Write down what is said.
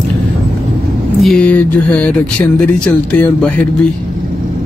ये जो है रिक्शे अंदर ही चलते हैं और बाहर भी।